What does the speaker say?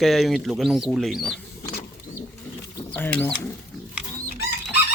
Kaya yung itlog, anong kulay, no? Ayun, no?